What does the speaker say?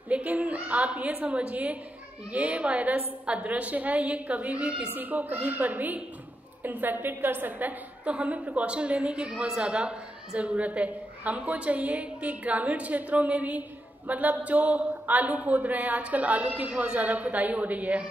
लेकिन आप ये समझिए, ये वायरस अदृश्य है, ये कभी भी किसी को कहीं पर भी इन्फेक्टेड कर सकता है। तो हमें प्रिकॉशन लेने की बहुत ज़्यादा ज़रूरत है। हमको चाहिए कि ग्रामीण क्षेत्रों में भी, मतलब जो आलू खोद रहे हैं, आजकल आलू की बहुत ज़्यादा खुदाई हो रही है।